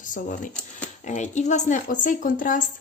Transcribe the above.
Солоний. І, власне, оцей контраст.